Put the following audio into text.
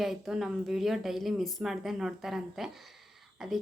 ಆಯಿತು. ನಮ್ಮ video daily miss ಮಾಡದೆ ನೋಡ್ತಾರಂತೆ. ಅದಕ್ಕೆ.